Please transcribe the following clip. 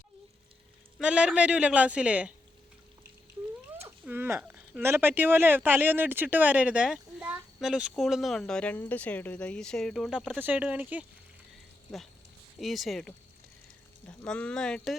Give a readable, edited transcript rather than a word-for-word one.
എല്ലാവരും വരൂലേ ക്ലാസ്സിലേ? ഉമ്മ ഇന്നലെ പറ്റിയ പോലെ തലയൊന്നും ഇടിച്ചിട്ട് വരരുതേ. ഇന്നലെ സ്കൂളിൽ നിന്ന് കണ്ടോ, രണ്ട് സൈഡും ഇതാ, ഈ സൈഡും ഉണ്ട്, അപ്പുറത്തെ സൈഡ് കാണിക്ക്, ഇതാ ഈ സൈഡും ഇതാ നന്നായിട്ട്.